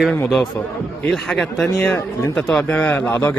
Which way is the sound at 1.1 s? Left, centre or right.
Centre.